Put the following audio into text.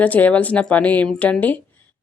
చేయవలసిన పని ఏమిటండి?